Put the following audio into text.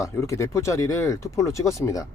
이렇게 4포짜리를 two pole로 찍었습니다.